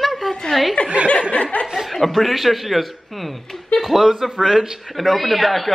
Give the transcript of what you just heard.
My pad thai. I'm pretty sure she goes, close the fridge and open it back